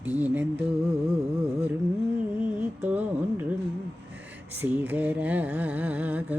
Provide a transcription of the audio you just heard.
தினந்தோறும் தோன்றும் சிகராக.